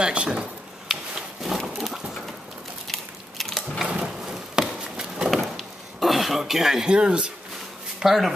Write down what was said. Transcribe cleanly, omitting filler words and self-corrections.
Section. Okay, here's part of